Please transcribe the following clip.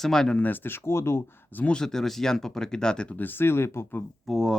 Максимально нанести шкоду, змусити росіян поперекидати туди сили, по